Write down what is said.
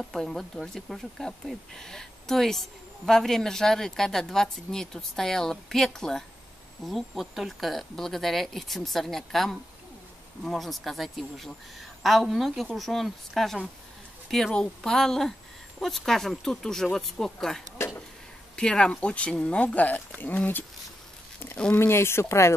Капаем, вот дождик уже капает. То есть во время жары, когда 20 дней тут стояло пекло, лук вот только благодаря этим сорнякам, можно сказать, и выжил. А у многих уже он, скажем, перо упало. Вот, скажем, тут уже вот сколько перам очень много. У меня еще правило.